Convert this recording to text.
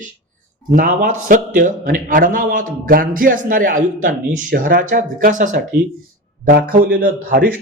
नावात सत्य आणि आडनावात गांधी असणाऱ्या आयुक्तांनी शहराच्या विकासासाठी दाखवलेलं धारिष्ट.